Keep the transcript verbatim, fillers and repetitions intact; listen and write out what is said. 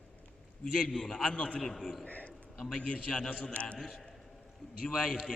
Güzel bir olay, anlatılır böyle. Ama gerçeğe nasıl dayanır? Rivayetler.